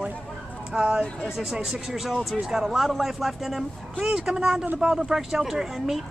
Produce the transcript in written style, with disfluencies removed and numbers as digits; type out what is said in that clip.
As I say, 6 years old, so he's got a lot of life left in him. Please come on to the Baldwin Park Shelter and meet